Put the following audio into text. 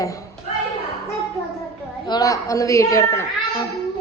അവളെ ഒന്ന് വീഡിയോ എടുക്കണം.